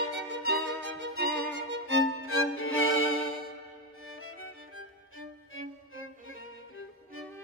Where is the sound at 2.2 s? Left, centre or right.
Left.